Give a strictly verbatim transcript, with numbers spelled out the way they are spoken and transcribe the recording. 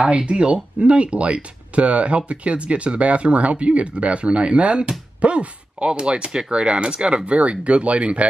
Ideal night light to help the kids get to the bathroom or help you get to the bathroom at night. And then, poof, all the lights kick right on. It's got a very good lighting package.